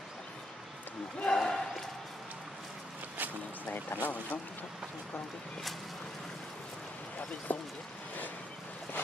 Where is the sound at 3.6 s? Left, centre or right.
Left.